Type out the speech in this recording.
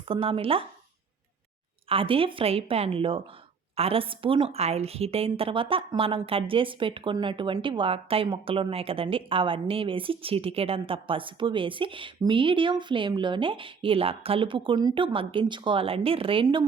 చేసుకుందాం ఇలా. అదే ఫ్రై ప్యాన్లో అర spoon oil heat అయిన తర్వాత మనం కట్ చేసి పెట్టుకున్నటువంటి వాక్కాయ ముక్కలు ఉన్నాయి కదండి, అవన్నీ వేసి చిటికెడంత పసుపు వేసి మీడియం ఫ్లేమ్లోనే ఇలా కలుపుకుంటూ మగ్గించుకోవాలండి. 2